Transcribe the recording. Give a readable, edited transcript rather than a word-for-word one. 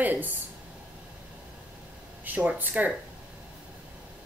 Is. Short skirt.